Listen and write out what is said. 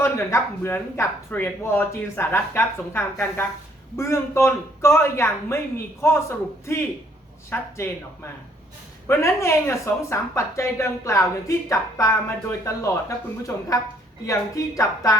ต้นกันครับเหมือนกับ trade war จีนสหรัฐครับสงครามการค้าเบื้องต้นก็ยังไม่มีข้อสรุปที่ชัดเจนออกมา เพราะนั้นเองสองสามปัจจัยดังกล่าวอย่างที่จับตามาโดยตลอดครับคุณผู้ชมครับ อย่างที่จับตา